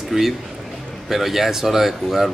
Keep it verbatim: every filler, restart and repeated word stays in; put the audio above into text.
Creed, pero ya es hora de jugar.